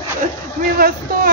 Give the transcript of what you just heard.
Мы в восторге.